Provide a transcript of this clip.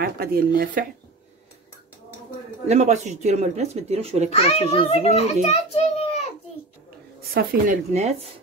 معلقه ديال النافع. لا ما بغيتوش ديروهم البنات ما ديروش، ولكن راه تيجيو زوينين. صافي هنا البنات.